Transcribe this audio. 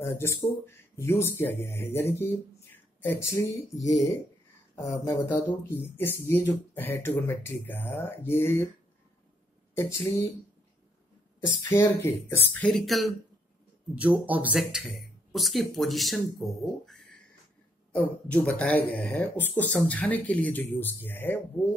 जिसको यूज किया गया है, यानी कि एक्चुअली ये मैं बता दूं कि इस ये जो है ट्रिगोनोमेट्री का, ये एक्चुअली स्फेयर के स्फेरिकल जो ऑब्जेक्ट है उसके पोजीशन को जो बताया गया है उसको समझाने के लिए जो यूज किया है वो।